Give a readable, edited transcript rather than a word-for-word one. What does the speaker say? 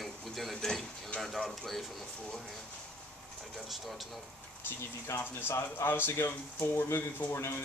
Within a day and learned all the plays from the floor, and I got to start tonight. To give you confidence, obviously going forward, moving forward, knowing.